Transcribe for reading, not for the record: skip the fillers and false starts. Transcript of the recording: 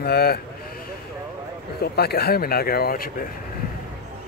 We've got back at home in our garage a bit.